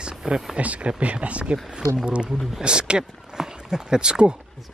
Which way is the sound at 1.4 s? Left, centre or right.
Centre.